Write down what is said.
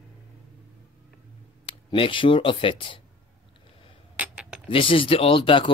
Make sure of it. This is the old Bacco